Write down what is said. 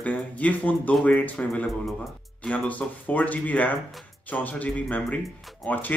हैं। ये फ़ोन दो वेरिएंट्स में अवेलेबल होगा। जी हाँ दोस्तों, 4 GB RAM, 64 GB memory और 6।